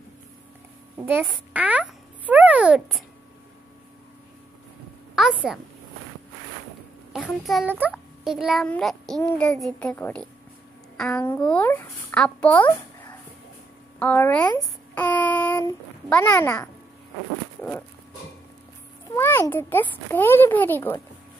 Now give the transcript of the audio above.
This are fruit. Awesome. এখন চলো তো এগুলা আমরা ইংরেজিতে করি। আঙ্গুর, apple, orange and banana. Find this very very good.